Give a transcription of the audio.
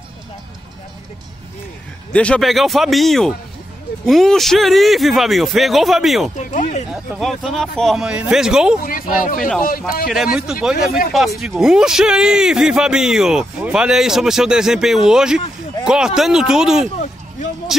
Deixa eu pegar o Fabinho. Um xerife, Fabinho. Fez gol, Fabinho? É, tô voltando à forma aí, né? Fez gol? Não, fiz não. Mas tirei muito gol e dei muito passe de gol. Um xerife, Fabinho. Fale aí sobre o seu desempenho hoje. Cortando tudo.